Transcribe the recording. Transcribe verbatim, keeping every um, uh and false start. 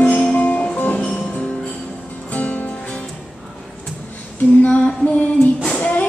But not many.